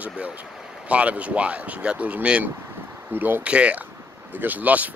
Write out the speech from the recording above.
Jezebels, Potiphar's wives. You got those men who don't care. They're just lustful.